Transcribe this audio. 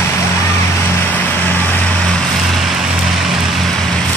(no speech)